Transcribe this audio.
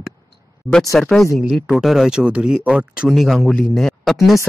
But surprisingly Tota Roy Chowdhury और चुनी गांगुली ने अपने।